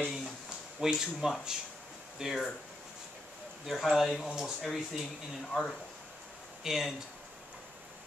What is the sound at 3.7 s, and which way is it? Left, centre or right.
Speech, centre.